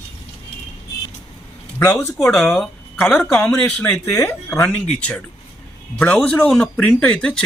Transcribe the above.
Blouse కూడా colour combination అయితే running ఇచ్చాడు. బ్లౌజ్లో ఉన్న ప్రింట్ అయితే.